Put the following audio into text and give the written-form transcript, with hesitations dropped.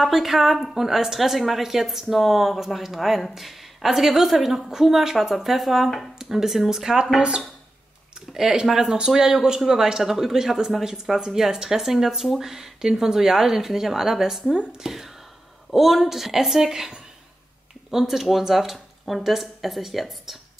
Paprika und als Dressing mache ich jetzt noch, was mache ich denn rein? Also Gewürz habe ich noch Kurkuma, schwarzer Pfeffer, ein bisschen Muskatnuss. Ich mache jetzt noch Sojajoghurt drüber, weil ich da noch übrig habe. Das mache ich jetzt quasi wie als Dressing dazu. Den von Sojade, den finde ich am allerbesten. Und Essig und Zitronensaft. Und das esse ich jetzt.